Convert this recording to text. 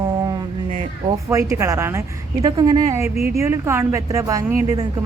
Of white കളറാണ്. ഇതൊക്കെ ഇങ്ങനെ വീഡിയോയിൽ കാണുമ്പോൾ എത്ര ഭംഗിയുണ്ട് നിങ്ങൾക്ക്.